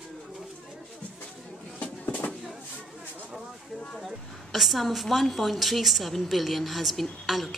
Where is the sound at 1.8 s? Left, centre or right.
Left.